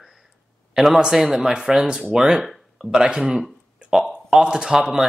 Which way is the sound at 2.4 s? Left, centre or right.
Centre.